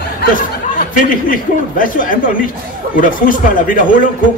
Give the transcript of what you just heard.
Das finde ich nicht gut, weißt du, einfach nicht. Oder Fußballer, Wiederholung gucken.